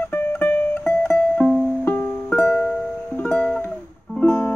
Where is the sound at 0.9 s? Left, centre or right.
Centre.